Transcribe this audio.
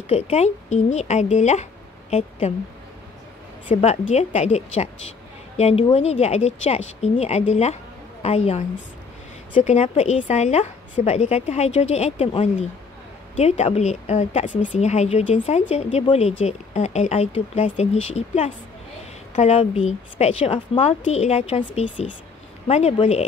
Ikutkan ini adalah atom. Sebab dia tak ada charge. Yang dua ni dia ada charge. Ini adalah ions. So kenapa A salah? Sebab dia kata hydrogen atom only. Dia tak boleh, tak semestinya hydrogen saja. Dia boleh je Li2+ dan He+. Kalau B, spectrum of multi-electron species. Mana boleh?